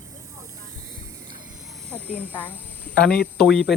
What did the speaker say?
เอาตีนตาย อันนี้ตุยไป